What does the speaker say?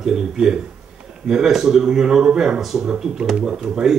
Mantiene in piedi. Nel resto dell'Unione Europea, ma soprattutto nei quattro paesi.